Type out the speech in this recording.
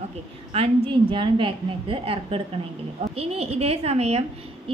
Okay, 5 ഇഞ്ചാണ് back neck ഇറക്കെടുക്കണമെങ്കിൽ. ഇനി ഇതേ സമയം